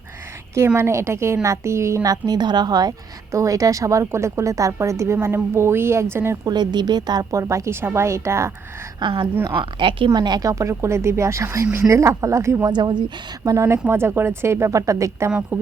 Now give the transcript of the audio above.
কে মানে এটাকে নাতি নাতনি ধরা হয়। তো এটা সবার কোলে কোলে তারপরে দিবে, মানে বউই একজনের কোলে দিবে, তারপর বাকি সবাই এটা একে অপরের কোলে দিবে, আর সবাই মিলে লাফালাফি মজামজি, মানে অনেক মজা করেছে। এই ব্যাপারটা দেখতে আমার খুবই।